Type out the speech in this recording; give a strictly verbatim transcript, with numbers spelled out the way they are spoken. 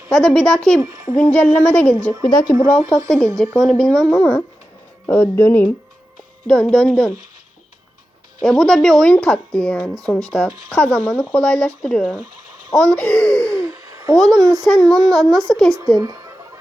Ya da bir dahaki güncelleme de gelecek. Bir dahaki Brawl Talk'ta gelecek. Onu bilmem ama e, döneyim. Dön dön dön. E bu da bir oyun taktiği yani sonuçta. Kazanmanı kolaylaştırıyor. Onu... Oğlum sen onu nasıl kestin?